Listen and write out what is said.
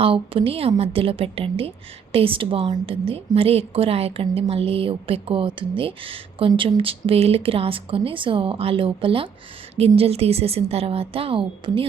ఆ ఉప్పుని ఆ మధ్యలో పెట్టండి, టేస్ట్ బాగుంటుంది. మరీ ఎక్కువ రాయకండి, మళ్ళీ ఉప్పు ఎక్కువ అవుతుంది. కొంచెం వేలికి రాసుకొని సో ఆ లోపల గింజలు తీసేసిన తర్వాత ఆ ఉప్పుని.